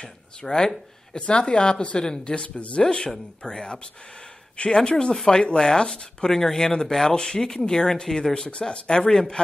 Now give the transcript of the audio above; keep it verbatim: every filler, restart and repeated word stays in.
Right? It's not the opposite in disposition, perhaps. She enters the fight last, putting her hand in the battle. She can guarantee their success. Every impediment